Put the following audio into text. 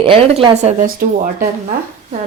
2 glass ಆದಷ್ಟು ವಾಟರ್ನ.